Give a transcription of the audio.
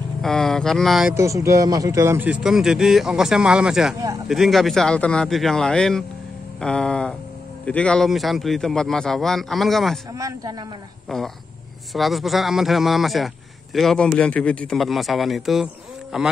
Karena itu sudah masuk dalam sistem, jadi ongkosnya mahal Mas ya. Ya. Jadi nggak bisa alternatif yang lain. Jadi kalau misalnya beli tempat Mas Awan, aman nggak Mas? Aman dan aman. 100% aman dan aman Mas ya. Jadi kalau pembelian bibit di tempat Mas Awan itu aman.